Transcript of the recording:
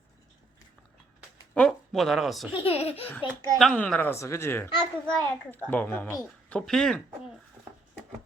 어? 뭐가 날아갔어? 내 거야. 땅 날아갔어, 그지? 아, 그거야, 그거. 뭐. 토핑. 토핑? 응.